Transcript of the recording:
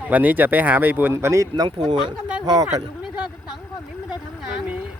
วันนี้จะไปหาใบบุญ วันนี้น้องภู พ่อก็ ลุงนี่เธอตังค์คนนี้ไม่ได้ทำงาน ไม่มี